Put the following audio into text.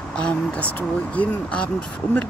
Dass du jeden Abend unmittelbar